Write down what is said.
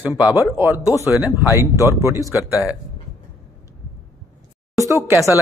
Power और 200 Nm high torque produce करता है। दोस्तों, कैसा लगा?